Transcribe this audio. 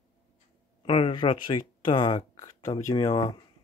Ale raczej tak, ta będzie miała.